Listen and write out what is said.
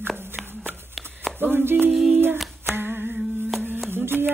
Bom dia. Um dia.